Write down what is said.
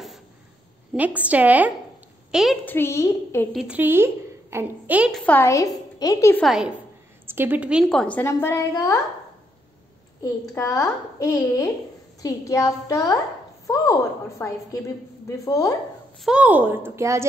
Next है 8 3 83 and 8 5 85। इसके between कौन सा नंबर आएगा? 8 का 8, 3 के आफ्टर 4 और 5 के बिफोर 4। तो क्या आ जाएगा?